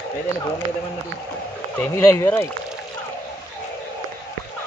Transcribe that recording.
මේ දෙන්නේ ෆෝන් එක දමන්න නැතුව. තෙමිලා ඉවරයි.